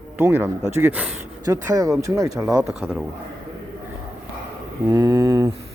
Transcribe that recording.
동일합니다. 저게 저 타이어가 엄청나게 잘 나왔다 하더라고.